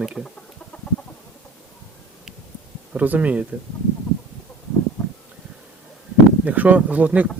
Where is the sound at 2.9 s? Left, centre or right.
Centre.